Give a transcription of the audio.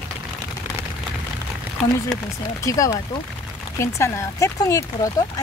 거미줄 보세요. 비가 와도 괜찮아요. 태풍이 불어도.